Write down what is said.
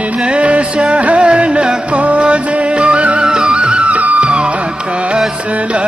स्याहार्न खोजे आकाश।